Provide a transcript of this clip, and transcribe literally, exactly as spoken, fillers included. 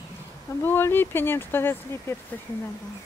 No było lipie, nie wiem, czy to jest lipie, czy coś innego.